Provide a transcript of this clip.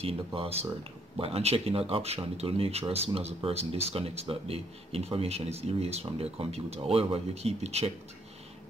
In the password. By unchecking that option, it will make sure as soon as the person disconnects that the information is erased from their computer. However, if you keep it checked,